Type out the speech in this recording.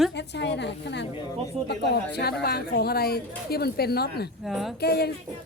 แอดชัยน่ะขนาดประกอบชั้นวางของอะไรที่มันเป็นน็อตน่ะ เหรอ แกยัง